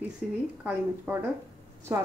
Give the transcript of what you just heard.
PC हुई काली मिर्च powder स्वाद।